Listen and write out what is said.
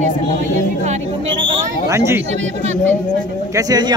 हाँ जी, कैसे है जी?